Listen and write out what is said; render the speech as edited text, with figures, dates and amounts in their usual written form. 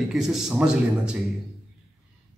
तरीके से समझ लेना चाहिए।